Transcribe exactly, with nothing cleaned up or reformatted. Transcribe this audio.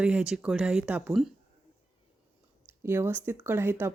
घ्यायची कढाई तापून, व्यवस्थित कढाई ताप.